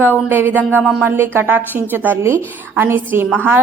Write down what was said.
ఉండే విధంగా మమ్మల్ని కటాక్షించు తల్లి అని శ్రీ.